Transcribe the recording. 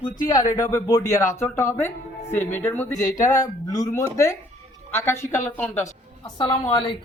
কুচি আর এটা হবে বডি, আর আঁচলটা হবে সেম। এটার মধ্যে যেটা ব্লুর মধ্যে আকাশি কালার কন্ট্রাস্ট। আসসালামু আলাইকুম।